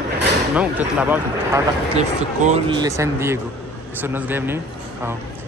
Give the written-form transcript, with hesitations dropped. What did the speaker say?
تمام، وبتطلع بقى وتتحرك وتلف كل سان دييجو. بصوا الناس جاية منين؟ اهو.